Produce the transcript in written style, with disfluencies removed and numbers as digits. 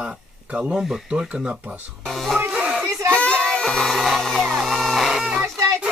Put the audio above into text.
Коломбо только на Пасху. Здесь рождается человек. Здесь рождается.